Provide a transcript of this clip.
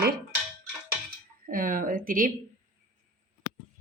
ഇത്തിരി.